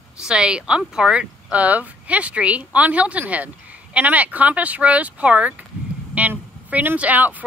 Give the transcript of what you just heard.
Say, I'm part of history on Hilton Head. And I'm at Compass Rose Park, and Freedom's out for